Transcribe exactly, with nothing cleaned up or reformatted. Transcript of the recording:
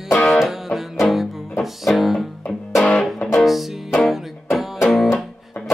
Da na nebo sja. Nisi jo nikoli.